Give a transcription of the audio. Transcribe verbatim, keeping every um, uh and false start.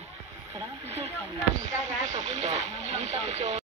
トランプ政権の内閣不足と対策上。